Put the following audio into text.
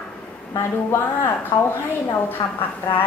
มาดูว่าเขาให้เราทำอะไร